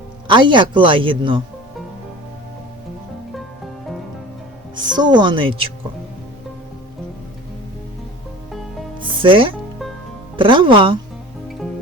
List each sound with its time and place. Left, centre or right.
0.3 s a man's voice: centre
4.7 s a woman's voice: centre
9.2 s a man's voice: right